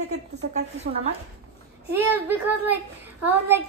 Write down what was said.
Que te sacaste una mal. Sí, it's because like I was like.